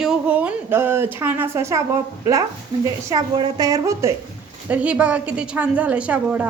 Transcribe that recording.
होऊन छान असा शाबू आपला म्हणजे शाबूवडा तयार होतोय. तर ही बघा किती छान झाला शाबूवडा.